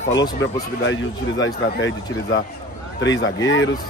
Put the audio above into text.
Falou sobre a possibilidade de utilizar a estratégia de utilizar três zagueiros.